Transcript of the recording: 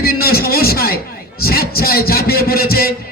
বিভিন্ন সমস্যায় স্বেচ্ছায় ঝাঁপিয়ে পড়েছে।